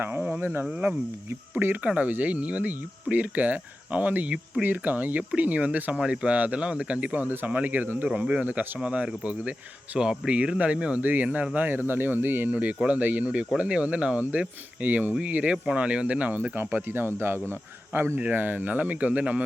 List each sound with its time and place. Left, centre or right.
0.0 s speech: right
1.5 s speech: right
16.3 s speech: right